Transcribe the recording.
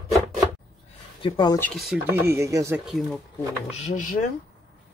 Две палочки сельдерея я закину позже же.